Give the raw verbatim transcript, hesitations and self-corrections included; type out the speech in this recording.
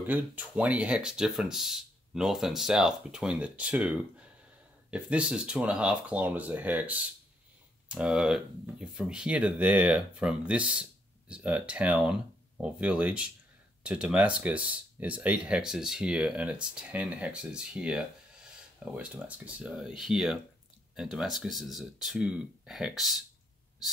A good twenty hex difference north and south between the two. If this is two and a half kilometers a hex, uh, from here to there, from this uh, town or village to Damascus is eight hexes here, and it's ten hexes here. Uh, where's Damascus? Uh, here, and Damascus is a two hex.